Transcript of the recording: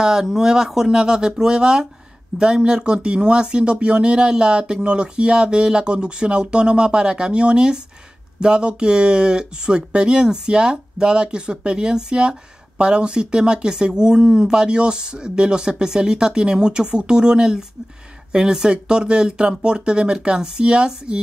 Nuevas jornadas de prueba, Daimler continúa siendo pionera en la tecnología de la conducción autónoma para camiones, dada que su experiencia para un sistema que según varios de los especialistas tiene mucho futuro en el sector del transporte de mercancías. Y